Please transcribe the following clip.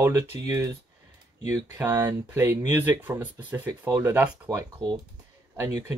Folder to use. You can play music from a specific folder. That's quite cool. And you can